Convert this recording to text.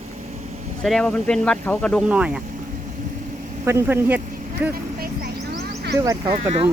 แสดงว่ามันเป็นวัดเขากระดงน้อยอ่ะ เพิ่นเฮ็ด คือวัดเขากระดง